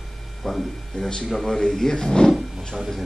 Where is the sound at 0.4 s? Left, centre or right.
Centre.